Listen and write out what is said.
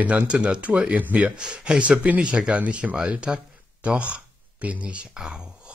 Dominante Natur in mir. Hey, so bin ich ja gar nicht im Alltag. Doch, bin ich auch.